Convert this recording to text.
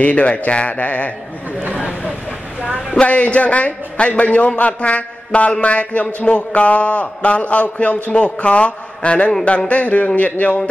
ដូចអាចារ្យដែរ វៃអញ្ចឹងឯង។ ហើយបើញោមអត់ថាដល់ម៉ែខ្ញុំឈ្មោះក ដល់ឪខ្ញុំឈ្មោះខ អាហ្នឹងមិនដឹងទេរឿងញាតិញោម។